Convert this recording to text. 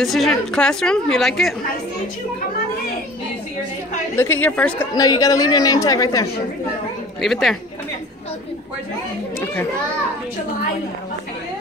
This is your classroom? You like it? Nice to meet you. Come on in. Look at your first. No, you got to leave your name tag right there. Leave it there. Come here. Where's your name? Okay.